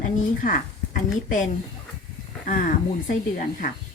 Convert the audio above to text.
อันนี้ค่ะ อันนี้เป็น มูลไส้เดือนค่ะ